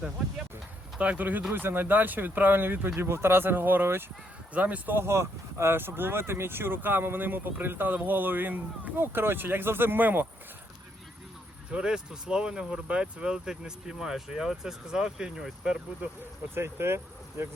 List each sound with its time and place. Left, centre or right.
0.9 s speech: centre
5.0 s speech: right
11.7 s speech: centre
16.6 s speech: right